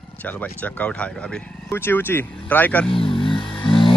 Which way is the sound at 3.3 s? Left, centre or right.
Centre.